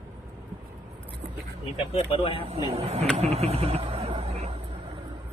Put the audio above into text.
มีแพมเพิร์สมาด้วยนะครับหนึ่ง